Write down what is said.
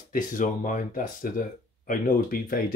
This is all mine. That's I know it'd be very